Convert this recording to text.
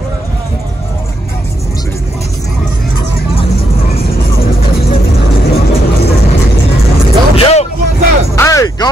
See. Yo! Hey, go.